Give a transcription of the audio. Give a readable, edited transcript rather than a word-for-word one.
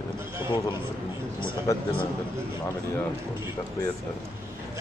الخطوط المتقدمة من العمليات وفي تغطيتها.